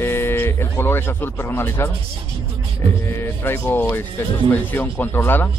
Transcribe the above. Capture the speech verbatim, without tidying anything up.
Eh, el color es azul personalizado. Eh, traigo este, suspensión controlada.